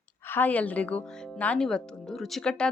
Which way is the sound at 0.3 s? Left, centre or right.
Left.